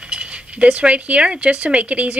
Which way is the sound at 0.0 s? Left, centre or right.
Right.